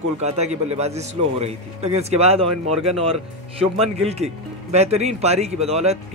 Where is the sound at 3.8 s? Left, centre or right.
Centre.